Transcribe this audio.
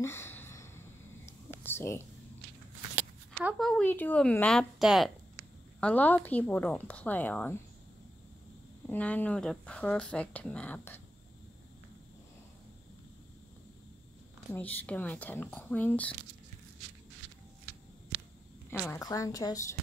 Let's see. How about we do a map that a lot of people don't play on? And I know the perfect map. Let me just get my 10 coins. And my clan chest.